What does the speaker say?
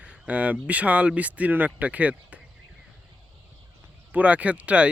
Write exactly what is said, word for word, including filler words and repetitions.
বিশাল বিস্তীর্ণ একটা ক্ষেত, পুরা ক্ষেতটাই।